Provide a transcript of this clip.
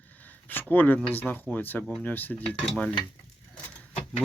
В школі не знаходиться, бо в нього всі діти малі.